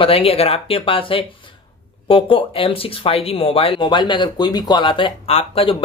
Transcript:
बताएंगे अगर आपके पास है Poco M6 5G mobile में अगर कोई भी कॉल आता है, आपका जो।